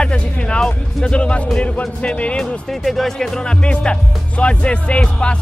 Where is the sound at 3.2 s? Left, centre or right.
Centre.